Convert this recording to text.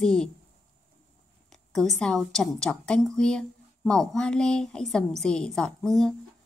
Gì? Cớ sao trằn trọc canh khuya, màu hoa lê hãy dầm dề giọt mưa.